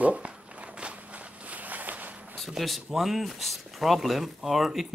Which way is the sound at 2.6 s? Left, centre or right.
Centre.